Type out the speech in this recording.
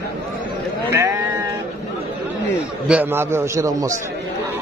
بيع مع بيع وشراء مصر.